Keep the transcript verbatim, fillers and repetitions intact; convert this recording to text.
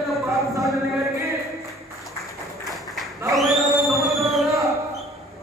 పార్థసారథి గారికి నలభై నాలుగు సంవత్సరాలుగా.